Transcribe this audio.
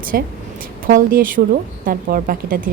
ফল দিয়ে শুরু, তারপর বাকিটা ধীরে।